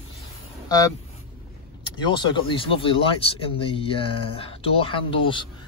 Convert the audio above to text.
You also got these lovely lights in the door handles.